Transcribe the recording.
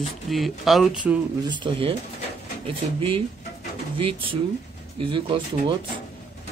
The R2 resistor here, it will be V2 is equals to what?